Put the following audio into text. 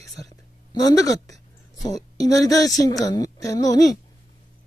されて。なんでかって、そう、稲荷大神官天皇に。